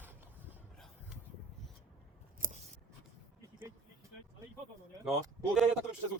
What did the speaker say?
No, bo ja tak to bym przyszedł.